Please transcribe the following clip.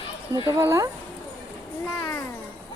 মুখে বলো। না।